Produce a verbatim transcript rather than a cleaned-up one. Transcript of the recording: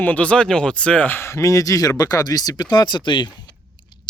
До заднього, це міні-дігер Б К двісті п'ятнадцять.